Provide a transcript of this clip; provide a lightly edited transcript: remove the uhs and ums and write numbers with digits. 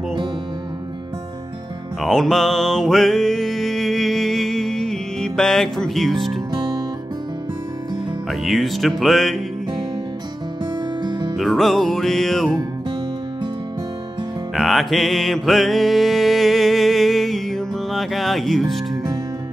On my way back from Houston, I used to play the rodeo. Now I can't play 'em like I used to.